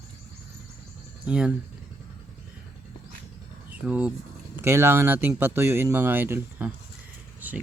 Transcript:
Ayan. So, kailangan nating patuyuin mga idol, ha. Sige.